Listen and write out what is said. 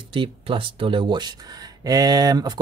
$50 plus watch. Of